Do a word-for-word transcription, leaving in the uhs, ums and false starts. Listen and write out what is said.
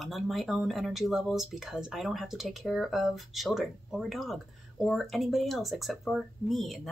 On my own energy levels because I don't have to take care of children or a dog or anybody else except for me. And